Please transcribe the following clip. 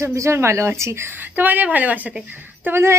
ভীষণ ভালো আছি তোমাদের ভালোবাসাতে। তো বন্ধুরা,